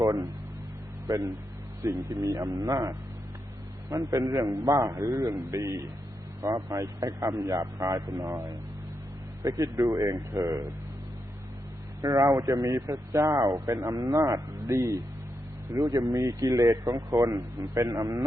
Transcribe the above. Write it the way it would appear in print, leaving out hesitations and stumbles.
คน เป็นสิ่งที่มีอำนาจ มันเป็นเรื่องบ้าหรือเรื่องดีขออภัยใช้คำหยาบคายไปหน่อย ไปคิดดูเองเถิด เราจะมีพระเจ้าเป็นอำนาจดี หรือจะมีกิเลสของคนเป็นอำ